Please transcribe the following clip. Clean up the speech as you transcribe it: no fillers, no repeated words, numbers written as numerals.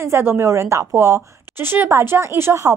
在都没有人打破哦。只是把这样一手好。